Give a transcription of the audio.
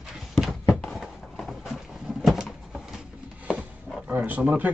All right, so I'm going to pick